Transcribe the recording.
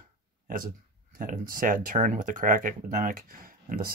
Has had a sad turn with the crack epidemic in the